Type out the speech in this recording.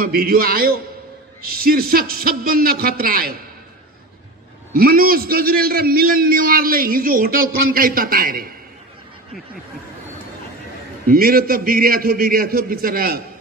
Video आयो, शीर्षक सबभन्दा खतरा आयो, मनोज गजुरेल र मिलन नेवारले हिजो होटल कन्काई तताए रे। मेरो त बिग्रिया थियो बिचरा।